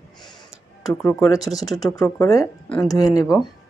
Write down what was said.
টুকরো করে, ছোটো ছোটো টুকরো করে ধুয়ে নেব।